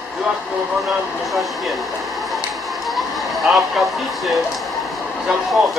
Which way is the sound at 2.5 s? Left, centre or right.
Centre.